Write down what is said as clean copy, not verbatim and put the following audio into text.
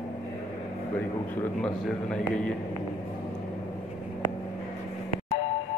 बड़ी खूबसूरत मस्जिद बनाई गई है।